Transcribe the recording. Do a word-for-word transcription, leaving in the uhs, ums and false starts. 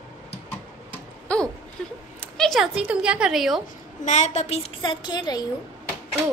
ओह हे Chelsea, तुम क्या कर रही हो? मैं पपीज के साथ खेल रही हूँ। ओह।